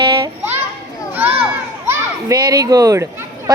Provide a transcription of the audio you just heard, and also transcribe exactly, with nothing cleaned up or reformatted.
Very good.